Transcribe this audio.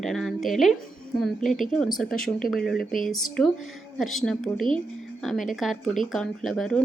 ಅಂತೇಳಿ ಒಂದು ಪ್ಲೇಟಿಗೆ ಒಂದು ಸ್ವಲ್ಪ ಶುಂಠಿ ಬೆಳ್ಳುಳ್ಳಿ ಪೇಸ್ಟು, ಅರಿಶಿನ ಪುಡಿ, ಆಮೇಲೆ ಖಾರ ಪುಡಿ, ಕಾರ್ನ್ಫ್ಲವರು.